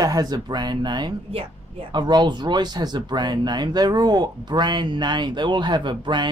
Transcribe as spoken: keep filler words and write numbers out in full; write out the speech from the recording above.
Has a brand name. Yeah, yeah. A Rolls Royce has a brand name. They're all brand name. They all have a brand.